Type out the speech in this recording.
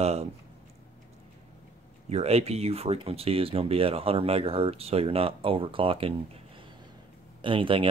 Your APU frequency is going to be at 100 megahertz, so you're not overclocking anything.